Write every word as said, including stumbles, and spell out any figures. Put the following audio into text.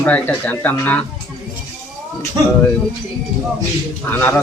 আমরা এটা জানতাম না। ওই আনারস।